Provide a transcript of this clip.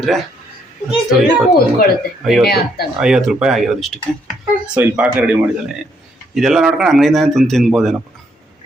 10, 20, ಊದ್ಕೊಳ್ಳುತ್ತೆ ಎಣ್ಣೆ ಹಾಕ್ದಾಗ. 50 ರೂಪಾಯಿ ಆಗಿರೋದು ಇಷ್ಟಕ್ಕೆ. ಸೊ ಇಲ್ಲಿ ಪಾಕ ರೆಡಿ ಮಾಡಿದ್ದಾಳೆ. ಇದೆಲ್ಲ ನೋಡ್ಕೊಂಡು ಅಂಗಡಿಯಿಂದ ತಂದು ತಿನ್ಬೋದೇನಪ್ಪ.